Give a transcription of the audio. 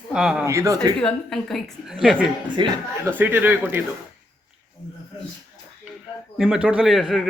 ಹಾಂ ಹಾಂ ಇದು ನಂಗೆ ಕೈಗೆ. ಇದು ಸಿಟಿ ರವಿ ಕೊಟ್ಟಿದ್ದು. ನಿಮ್ಮ ತೋಟದಲ್ಲಿ ಎಷ್ಟು?